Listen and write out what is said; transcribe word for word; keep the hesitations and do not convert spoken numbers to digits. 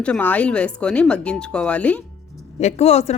కొంచెం ఆయిల్ వేసుకొని మగ్గించుకోవాలి. ఎక్కువ అవసరం.